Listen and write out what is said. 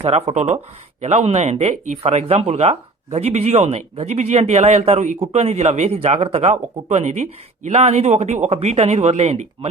సరా ఫోటోలో ఎలా ఉన్నాయంటే ఈ ఫర్ ఎగ్జాంపుల్గా గజిబిజిగా ఉన్నాయి. గజిబిజి అంటే ఎలా వెళ్తారు? ఈ కుట్టు అనేది ఇలా వేసి జాగ్రత్తగా ఒక కుట్టు అనేది ఇలా అనేది ఒక బీట్ అనేది వదిలేయండి. మళ్ళీ.